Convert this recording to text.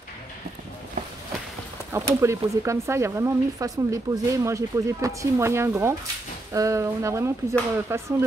Après, on peut les poser comme ça. Il y a vraiment mille façons de les poser. Moi, j'ai posé petit, moyen, grand. On a vraiment plusieurs façons de